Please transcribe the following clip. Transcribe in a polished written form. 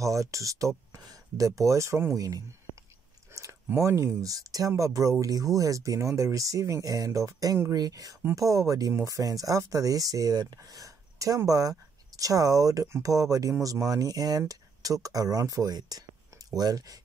Hard to stop the boys from winning. More news, Themba Brolly, who has been on the receiving end of angry Mpho Wabadimo fans after they say that Themba chowed Mpho Wabadimo's money and took a run for it. Well,